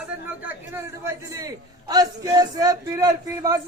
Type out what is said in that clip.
নৌকা কিনারে ডুবাই দিলি। আজকে সে পীরের পীর।